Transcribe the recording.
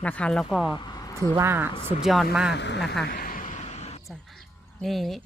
นะคะ แล้วก็ถือว่าสุดยอดมากนะคะ จ้ะ นี่